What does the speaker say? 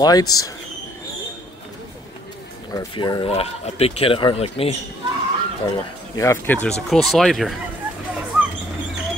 Slides, or if you're a big kid at heart like me, or you have kids, there's a cool slide here.